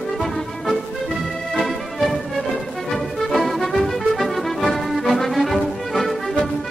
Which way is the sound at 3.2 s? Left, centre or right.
Centre.